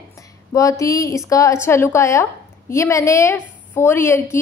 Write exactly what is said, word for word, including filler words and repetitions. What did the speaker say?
बहुत ही इसका अच्छा लुक आया। ये मैंने फोर ईयर की।